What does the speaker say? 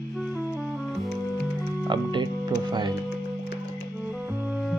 Update profile.